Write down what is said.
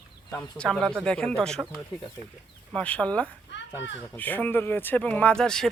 চামড়াটা দেখেন দর্শক। ঠিক আছে, এই যে মাশাআল্লাহ চামচুচা কিন্তু, হ্যাঁ? সুন্দর রয়েছে এবং মাজার শেপ।